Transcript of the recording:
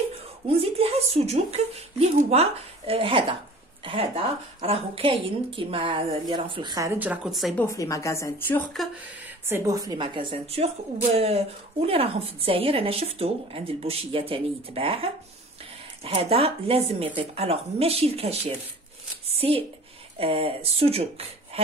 ونزيد لها السجوك اللي هو هذا راهو كاين كيما اللي راهم في الخارج، راكو تصيبوه في les magasins turcs، تصيبوه في les magasins turcs، واللي راهم في الجزائر أنا شفتو عند ال boucher تاني يتباع. هذا لازم يطيب. Alors ماشي الكاشير، c'est سجوك.